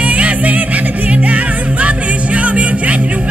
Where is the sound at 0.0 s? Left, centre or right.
Right.